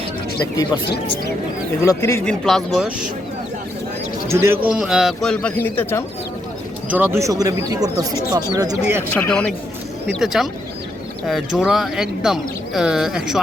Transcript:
দেখতেই পাচ্ছেন। এগুলো 30 দিন প্লাস বয়স। যদি এরকম কোয়েল পাখি নিতে চান, জোড়া 200 করে বিক্রি করতেছি। তো আপনারা যদি একসাথে অনেক নিতে চান, জোড়া একদম 100।